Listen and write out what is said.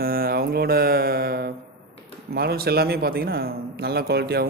அவங்களோட மாடல்ஸ் எல்லாமே பார்த்தீங்கன்னா நல்ல குவாலிட்டியாகவும்.